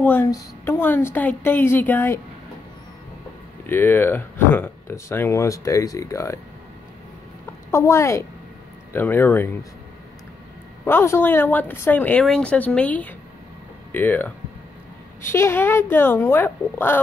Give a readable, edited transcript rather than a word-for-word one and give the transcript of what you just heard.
Ones, the ones that Daisy got. Yeah, the same ones Daisy got. But wait. Them earrings. Rosalina want the same earrings as me? Yeah. She had them. Where?